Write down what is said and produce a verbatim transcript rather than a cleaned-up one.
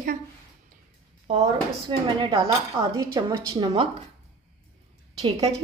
है। और उसमें मैंने डाला आधी चम्मच नमक, ठीक है जी।